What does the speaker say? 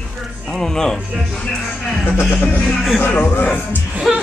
I don't know. I don't know.